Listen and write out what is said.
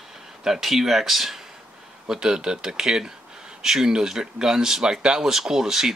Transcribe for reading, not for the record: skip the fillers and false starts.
That T-Rex with the kid shooting those guns, like that was cool to see.